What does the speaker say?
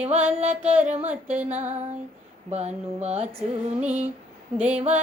देवाला करमत नाही, बानू वाचूनी देवा.